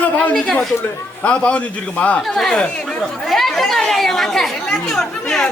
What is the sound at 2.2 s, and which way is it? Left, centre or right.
A man's voice, centre.